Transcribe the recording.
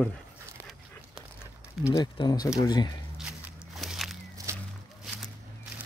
Onde é que tá a nossa gordinha?